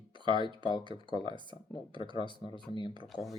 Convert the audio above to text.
Пхають палки в колеса. Ну, прекрасно розуміємо, про кого.